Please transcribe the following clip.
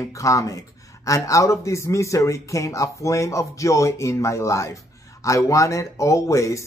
Comic. And out of this misery came a flame of joy in my life. I wanted always.